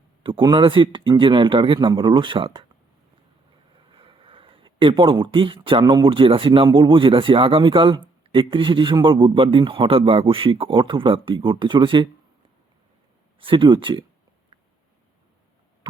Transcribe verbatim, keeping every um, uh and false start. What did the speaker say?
তো কন্যা রাশির in general target number হলো সাত। এর পরবর্তী চার নম্বর যে রাশির নাম বলবো, যে রাশি আগামীকাল একত্রিশে ডিসেম্বর বুধবার দিন হঠাৎ বা আকস্মিক অর্থপ্রাপ্তি ঘটতে চলেছে, সেটি হচ্ছে।